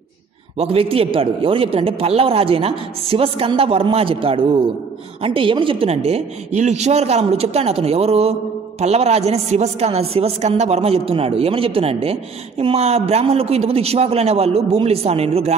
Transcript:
ఒక వ్యక్తి చెప్తాడు. ఎవరు చెప్తాడంటే పల్లవ రాజైన శివస్కంద వర్మ చెప్తాడు. అంటే ఏమని చెప్తున్నాడంటే వీళ్ళు ఇక్ష్వాకుల కాలంలో చెప్తాడు అతను. ఎవరు? పల్లవ రాజైన శివస్కంద వర్మ చెప్తున్నాడు. ఏమని చెప్తున్నాడంటే మా బ్రాహ్మణులకు ఇంతకుముందు ఇక్ష్వాకులు అనే వాళ్ళు భూములు ఇస్తాను నేను.